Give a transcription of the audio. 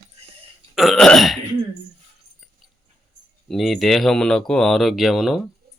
నీ దేహమునకు ఆరోగ్యమును.